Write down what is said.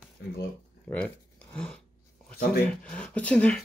Envelope. Right. What's in Something. there? What's in there?